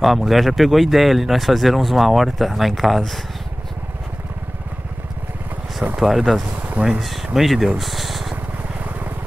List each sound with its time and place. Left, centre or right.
0.0 s speech: centre
5.9 s speech: centre
6.8 s speech: right
7.2 s speech: centre